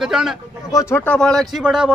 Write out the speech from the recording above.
जाने। कोई छोटा बालक सी बड़ा।